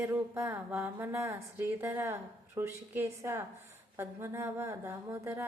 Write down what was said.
Roopa Vamana Sridhara Hrishikesha Padmanabha Damodara.